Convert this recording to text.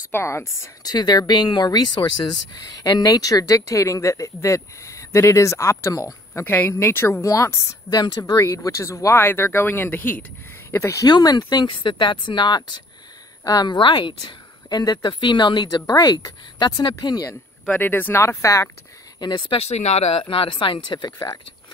Response to there being more resources and nature dictating that it is optimal, okay? Nature wants them to breed, which is why they're going into heat. If a human thinks that that's not right and that the female needs a break, that's an opinion, but it is not a fact, and especially not a scientific fact.